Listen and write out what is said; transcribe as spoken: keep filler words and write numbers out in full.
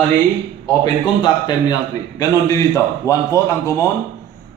Open contact, terminal three. Ganon din dito. one four ang common.